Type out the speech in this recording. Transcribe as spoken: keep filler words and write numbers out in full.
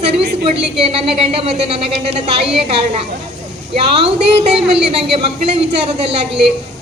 Service ಕೊಡಲಿಕ್ಕೆ ನನ್ನ ಗಂಡ ಮತ್ತು ನನ್ನ ಗಂಡನ ತಾಯಿಯೇ ಕಾರಣ. ಯಾವುದೇ ಟೈಮಲ್ಲಿ ನನಗೆ ಮಕ್ಕಳ ವಿಚಾರದಲ್ಲಾಗಲಿ.